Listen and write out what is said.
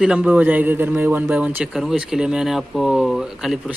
ही लंबे हो जाएगा अगर मैं one by one check करूँगा। इसके लिए मैंने आपको खाली।